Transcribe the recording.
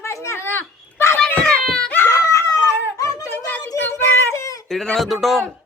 তিনটার মধ্যে দুটো।